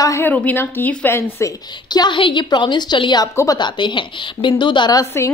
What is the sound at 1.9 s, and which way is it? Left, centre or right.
A woman's voice, left.